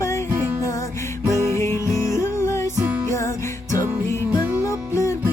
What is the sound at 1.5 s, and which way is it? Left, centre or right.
Music, left.